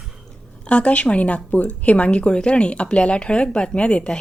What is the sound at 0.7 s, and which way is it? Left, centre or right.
A woman's voice, left.